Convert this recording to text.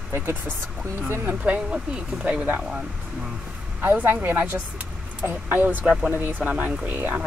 They're good for squeezing and playing with you. You can play with that one. Wow. I was angry and I always grab one of these when I'm angry and